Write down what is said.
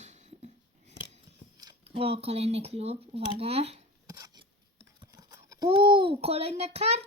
O, kolejny klub, uwaga. Uuu, kolejna karta.